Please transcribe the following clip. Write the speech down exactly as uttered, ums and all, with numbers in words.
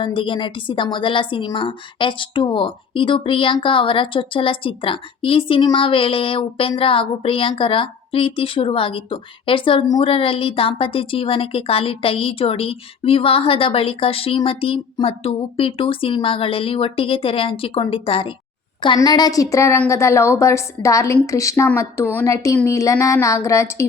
ರೊಂದಿಗೆ ನಟಿಸಿದ ಮೊದಲ cinema H two ಓ. ಇದು ಪ್ರಿಯಾಂಕಾ ಅವರ ಚೊಚ್ಚಲ ಚಿತ್ರ. ಈ ಸಿನಿಮಾ ವೇಳೆಯೇ ಉಪೇಂದ್ರ ಹಾಗೂ ಪ್ರಿಯಾಂಕಾರ ಪ್ರೀತಿ ಶುರುವಾಗಿತ್ತು. ಎರಡು ಸಾವಿರದ ಮೂರರಲ್ಲಿ ದಾಂಪತ್ಯ ಜೀವನಕ್ಕೆ ಕಾಲಿಟ್ಟ ಈ ಜೋಡಿ ವಿವಾಹದ ಬಳಿಕ ಶ್ರೀಮತಿ ಮತ್ತು ಉಪ್ಪಿ ಟು ಸಿನಿಮಾಗಳಲ್ಲಿ ಒಟ್ಟಿಗೆ ತೆರೆ ಹಂಚಿಕೊಂಡಿದ್ದಾರೆ. ಕನ್ನಡ ಚಿತ್ರರಂಗದ love birds darling Krishna ಮತ್ತು ನಟಿ ಮಿಲನಾ ನಾಗರಾಜ್.